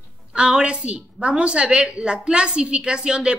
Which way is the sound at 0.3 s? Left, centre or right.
Right.